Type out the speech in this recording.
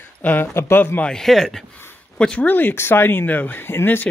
above my head. What's really exciting though in this